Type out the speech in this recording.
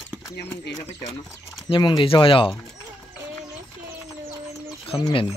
Nhưng mong gì cho cái chỗ nó. Nhưng mong gì rồi à? Comment.